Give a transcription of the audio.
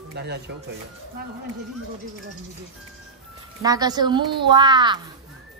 那下秋可以。那个是木啊。